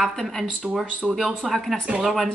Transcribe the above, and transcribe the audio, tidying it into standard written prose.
Have them in store, so they also have kind of smaller ones.